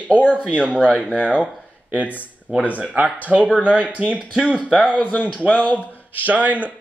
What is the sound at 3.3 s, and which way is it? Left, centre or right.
Speech, right.